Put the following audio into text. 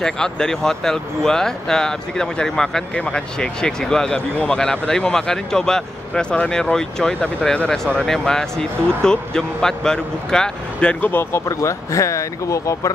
Check out dari hotel gua. Abis ini kita mau cari makan, kayak makan shake shake sih. Gua agak bingung mau makan apa. Tadi mau makanin coba restorannya Roy Choi, tapi ternyata restorannya masih tutup, jam 4 baru buka. Dan gue bawa koper gua. Ini gue bawa koper.